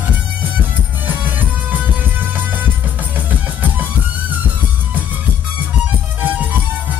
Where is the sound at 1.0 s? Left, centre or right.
Right.